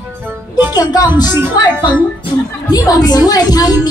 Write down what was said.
你更加毋是我的饭，你嘛毋是我的汤。